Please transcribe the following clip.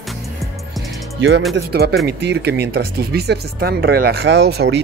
Y obviamente eso te va a permitir que mientras tus bíceps están relajados ahorita,